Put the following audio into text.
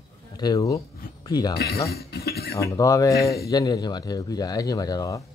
အထဲကိုဖိတာပါနော်။မသွားပဲရက်နေတဲ့အချိန်မှာအထဲကိုဖိတာအဲ့အချိန်မှာကျတော့။